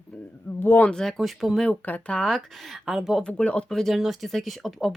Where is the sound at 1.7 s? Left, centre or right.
Left.